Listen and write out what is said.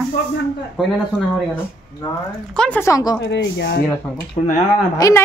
कोई ना सुना हो रहेगा ना? कौन सा सॉन्ग को? अरे यार। ये वाला सॉन्ग को। नया गाना भाई। ये।